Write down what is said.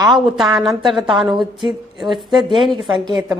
ఆవు తానంతట తాను వస్తే దేనికి సంకేతం?